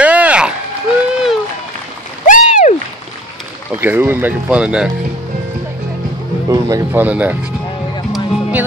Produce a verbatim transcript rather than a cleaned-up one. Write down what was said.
Yeah! Woo! Woo! Okay, who are we making fun of next? Who are we making fun of next?